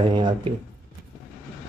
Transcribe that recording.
हैं आके।